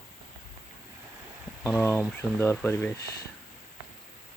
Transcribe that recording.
মনোরম সুন্দর পরিবেশ।